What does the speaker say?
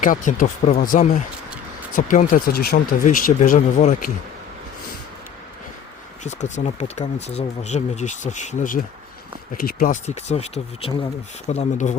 Delikatnie to wprowadzamy. Co piąte, co dziesiąte wyjście bierzemy worek i wszystko, co napotkamy, co zauważymy, gdzieś coś leży, jakiś plastik, coś, to wyciągamy, wkładamy do worka.